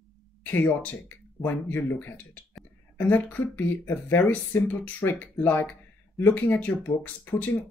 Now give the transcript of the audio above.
chaotic when you look at it. And that could be a very simple trick, like looking at your books, putting